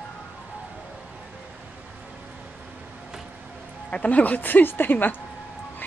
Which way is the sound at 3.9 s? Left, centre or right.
Left.